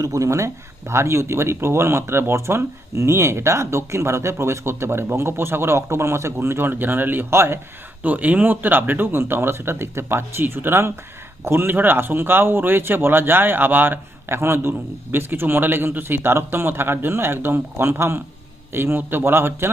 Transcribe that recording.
পরিমাণে ভারী, অতি ভারী, প্রবল মাত্রায় বর্ষণ নিয়ে এটা দক্ষিণ ভারতে প্রবেশ করতে পারে। বঙ্গোপসাগরে অক্টোবর মাসে ঘূর্ণিঝড় জেনারেলি হয়, তো এই মুহূর্তের আপডেটেও কিন্তু আমরা সেটা দেখতে পাচ্ছি। সুতরাং ঘূর্ণিঝড়ের আশঙ্কাও রয়েছে বলা যায়। আবার এখনও বেশ কিছু মডেলে কিন্তু সেই তারতম্য থাকার জন্য একদম কনফার্ম এই মুহূর্তে বলা হচ্ছে না।